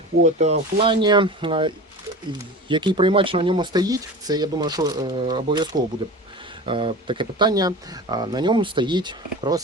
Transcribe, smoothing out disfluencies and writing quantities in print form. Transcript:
От, в плані, який приймач на ньому стоїть, це, я думаю, що обов'язково буде таке питання. На ньому стоїть.